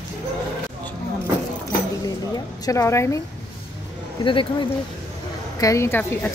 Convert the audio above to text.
चलो हमने कैंडी ले लिया। चलो और आई नहीं, इधर देखो, इधर कह रही है काफ़ी।